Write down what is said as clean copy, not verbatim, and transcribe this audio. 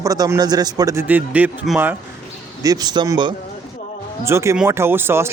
प्रथम नजरेस पडते ती दीपमाळ, दीपस्तंभ, जो की मोठा उत्सव.